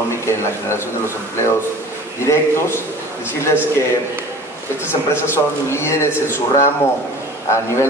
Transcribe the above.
En la generación de los empleos directos. Decirles que estas empresas son líderes en su ramo a nivel